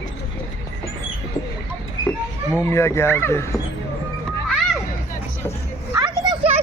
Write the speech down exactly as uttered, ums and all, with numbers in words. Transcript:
Mumya geldi. Arkadaşlar.